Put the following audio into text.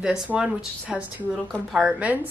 This one, which just has two little compartments.